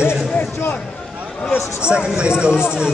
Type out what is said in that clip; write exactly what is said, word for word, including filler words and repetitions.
Second place goes to.